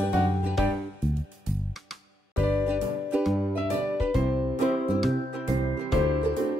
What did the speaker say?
(no speech)